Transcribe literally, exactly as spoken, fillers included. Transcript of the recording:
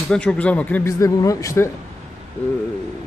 Gerçekten çok güzel makine. Biz de bunu işte e,